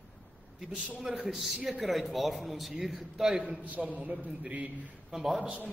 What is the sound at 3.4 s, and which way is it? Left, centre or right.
A man's voice, right.